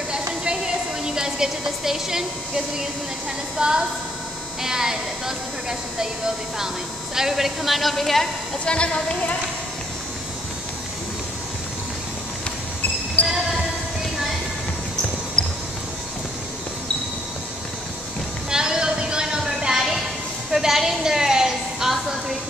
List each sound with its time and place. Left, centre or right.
1.0 s a woman's voice: centre
3.5 s a woman's voice: centre
8.6 s a woman's voice: left
15.4 s music: centre
18.5 s a sound: centre